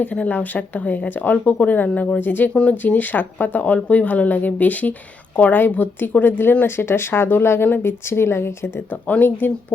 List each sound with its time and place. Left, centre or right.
0.0 s speech: left
2.5 s speech: centre